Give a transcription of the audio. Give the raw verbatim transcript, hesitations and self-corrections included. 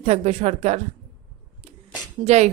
থাকবে সরকার। যাই।